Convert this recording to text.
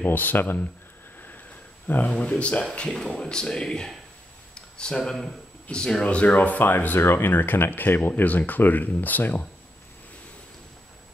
7. What is that cable? It's a 70050 interconnect cable is included in the sale.